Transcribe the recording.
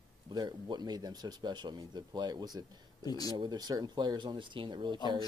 What made them so special? I mean, the play, was it, you know, were there certain players on this team that really carried?